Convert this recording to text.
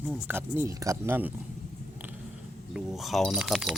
นู่นกัดนี่กัดนั่น ดูเขานะครับผม